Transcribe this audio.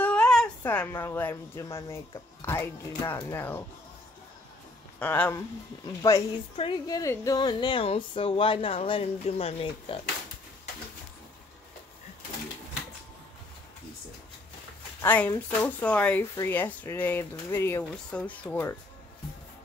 The last time I let him do my makeup, I do not know. But he's pretty good at doing nails, so why not let him do my makeup? I am so sorry for yesterday. The video was so short.